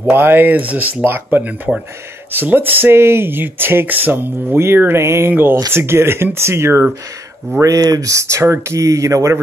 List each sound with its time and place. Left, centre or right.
0.0 s speech: right
7.6 s speech: right